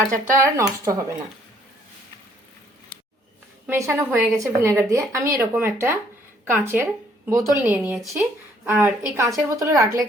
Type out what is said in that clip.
আচারটা আর নষ্ট হবে না। মেশানো হয়ে গেছে ভিনেগার দিয়ে। আমি এরকম একটা কাঁচের বোতল নিয়ে নিয়েছি। আর এই কাঁচের বোতলে রাখলে